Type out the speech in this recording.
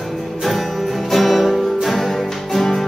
มันมาไหม